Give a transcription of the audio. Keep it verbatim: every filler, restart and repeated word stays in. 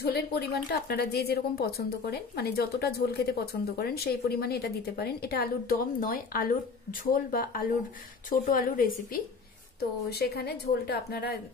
ঝোলের পরিমাণটা আপনারা যে যেরকম পছন্দ করেন, মানে যতটা ঝোল খেতে পছন্দ করেন সেই পরিমাণে এটা দিতে পারেন। এটা আলুর দম নয়, আলুর ঝোল বা আলুর ছোট আলুর রেসিপি। তো সেখানে ঝোলটা আপনারা